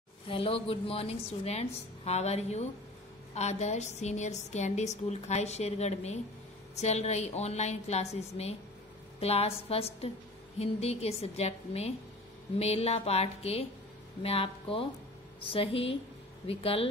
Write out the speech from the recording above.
Hello, good morning students, how are you? Adarsh senior secondary school Khai Shergarh में चल रही online classes में class first Hindi के subject में मेला पाठ के मैं आपको सही विकल्प।